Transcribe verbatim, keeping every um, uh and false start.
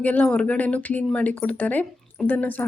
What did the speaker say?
ಎಲ್ಲ ಹೊರಗಡೆನೂ ಕ್ಲೀನ್ ಮಾಡಿ ಕೊಡ್ತಾರೆ, ಅದನ್ನು ಸಹ.